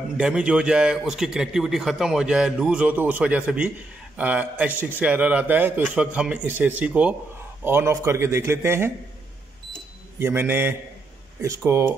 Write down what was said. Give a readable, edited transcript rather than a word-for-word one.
Damage हो जाए, उसकी कनेक्टिविटी ख़त्म हो जाए, लूज़ हो, तो उस वजह से भी H6 का एरर आता है। तो इस वक्त हम इस एसी को ऑन ऑफ करके देख लेते हैं। ये मैंने इसको